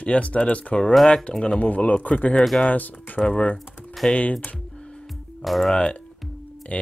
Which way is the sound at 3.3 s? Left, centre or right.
Left.